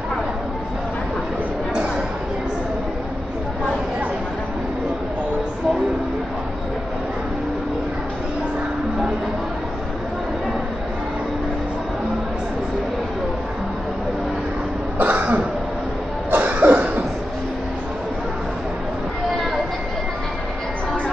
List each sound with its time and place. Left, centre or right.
15.0 s cough: right